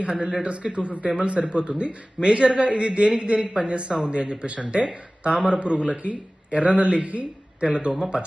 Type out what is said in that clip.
100 litres కి 250 ml సరిపోతుంది. Major గా ఇది దేనికి దేనికి పనిచేస్తా ఉంది అని చెప్పేసి అంటే తామర పురుగులకి, ఎర్రనల్లికి, తెల్లదోమ, పచ్చ.